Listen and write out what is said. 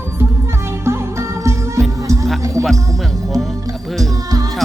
เป็นพระคู่บ้านคู่เมืองของอำเภอชาว